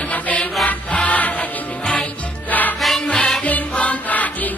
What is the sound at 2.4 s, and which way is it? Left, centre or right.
Music, left.